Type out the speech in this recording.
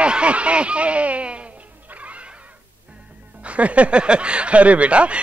अरे बेटा।